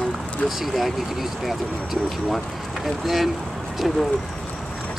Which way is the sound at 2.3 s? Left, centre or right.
Centre.